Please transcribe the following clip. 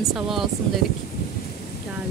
Hava alsın dedik. Geldik.